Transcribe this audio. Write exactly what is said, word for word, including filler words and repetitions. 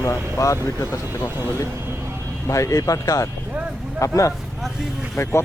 আমরা পাট বিক্রেতার সাথে কথা বলি। ভাই, এই পাট কার? আপনার? ভাই, কত?